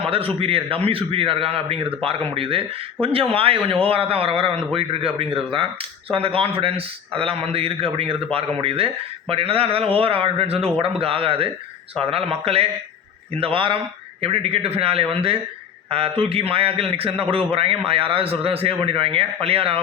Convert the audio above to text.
Mother superior, dummy சுப்பீரியராக இருக்காங்க அப்படிங்கிறது பார்க்க முடியுது. கொஞ்சம் வாய் கொஞ்சம் ஓவராக தான் வர வர வந்து போயிட்டு இருக்கு அப்படிங்கிறது தான். ஸோ அந்த கான்ஃபிடன்ஸ் அதெல்லாம் வந்து இருக்குது அப்படிங்கிறது பார்க்க முடியுது. பட் என்னதான் இருந்தாலும் ஓவர் கான்ஃபிடன்ஸ் வந்து உடம்புக்கு ஆகாது. ஸோ அதனால் மக்களே, இந்த வாரம் எப்படி டிக்கெட்டு ஃபினாலே வந்து தூக்கி மாயாக்கள் நிக்சன் தான் கொடுக்க போகிறாங்க. யாராவது சொல்கிறத சேவ் பண்ணிடுவாங்க. பலியாட.